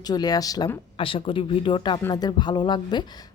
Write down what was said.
চলে আসলাম। আশা করি ভিডিওটা আপনাদের ভালো লাগবে।